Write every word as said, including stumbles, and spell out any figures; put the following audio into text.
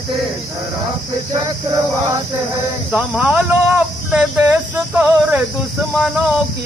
धरा पे चक्रवात है। संभालो अपने देश को रे दुश्मनों की।